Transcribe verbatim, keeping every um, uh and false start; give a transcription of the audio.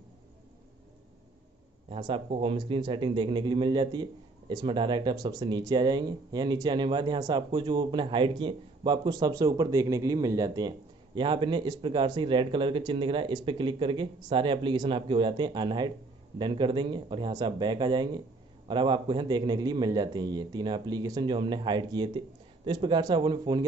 यहाँ से आपको home screen setting देखने के लिए मिल जाती है। इसमें डायरेक्ट आप सबसे नीचे आ जाएंगे। यहाँ नीचे आने के बाद यहाँ से आपको जो अपने हाइड किए वो आपको सबसे ऊपर देखने के लिए मिल जाते हैं। यहाँ पे ने इस प्रकार से रेड कलर का चिन्ह दिख रहा है, इस पर क्लिक करके सारे एप्लीकेशन आपके हो जाते हैं अनहाइड। डन कर देंगे और यहाँ से आप बैक आ जाएंगे और अब आपको यहाँ देखने के लिए मिल जाते हैं ये तीनों एप्लीकेशन जो हमने हाइड किए थे। तो इस प्रकार से आप अपने फ़ोन के।